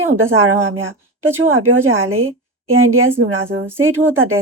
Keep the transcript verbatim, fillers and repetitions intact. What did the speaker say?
ရုံတက်စားတော့အများတချို့ကပြောကြရလေ A I D S လူနာဆိုဆေးထိုးတတ်တယ်။